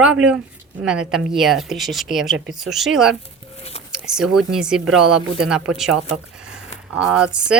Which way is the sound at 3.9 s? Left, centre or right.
Centre.